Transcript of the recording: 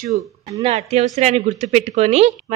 అన్న అత్యవసరాన్ని గుర్తుపెట్టుకొని.